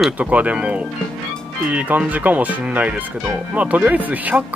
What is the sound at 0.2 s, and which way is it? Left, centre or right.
Speech, right.